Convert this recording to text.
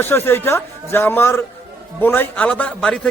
হচ্ছে এইটা যে আমার বোনাই আলাদা বাড়ি থেকে।